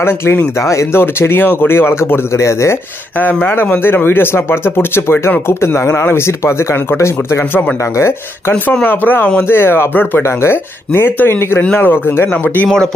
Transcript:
Garden cleaning தான், எந்த ஒரு செடியும் கொடியும் வளர்க்க போகிறது கிடையாது. மேடம் வந்து நம்ம வீடியோஸ்லாம் பார்த்து பிடிச்சி போயிட்டு நம்ம கூப்பிட்டு இருந்தாங்க. நானும் விசிட் பார்த்து கொட்டேஷன் கொடுத்து கன்ஃபார்ம் பண்ணிட்டாங்க. கன்ஃபார்ம் அப்புறம் அவங்க வந்து அப்லோட் போயிட்டாங்க. நேற்று இன்னைக்கு 2 நாள் ஒர்க்குங்க. நம்ம டீமோட.